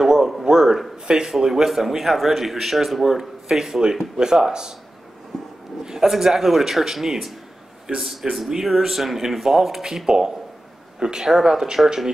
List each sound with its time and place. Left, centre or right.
0.0 s a sound: centre
1.0 s speech: right
1.4 s a man's voice: centre
3.8 s speech: right
5.3 s a sound: centre
5.9 s a man's voice: centre
11.2 s speech: centre